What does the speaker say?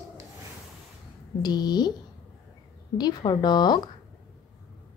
D, D for dog.